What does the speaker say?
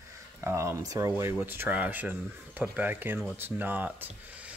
Throw away what's trash and put back in what's not.